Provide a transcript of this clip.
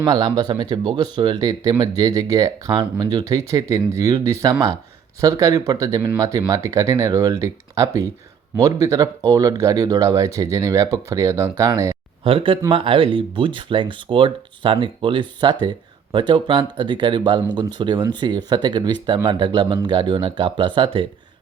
લાંબા સમયથી bogus royalty તેમજ જે જગ્યાએ ખાણ મંજૂર થઈ છે તેની વિરુદ્ધ દિશામાં સરકારી પડતર જમીનમાંથી માટી કાઢીને રોયલ્ટી આપી મોરબી તરફ ઓવરલોડ ગાડીઓ દોડાવાય છે, જેની વ્યાપક ફરિયાદોના કારણે હરકતમાં આવેલી ભુજ ફ્લાઇંગ સ્ક્વોડ સ્થાનિક પોલીસ સાથે ભચાઉ પ્રાંત અધિકારી બાલમુકુંદ સૂર્યવંશીએ ફતેગઢ વિસ્તારમાં ઢગલાબંધ ગાડીઓના કાફલા સાથે.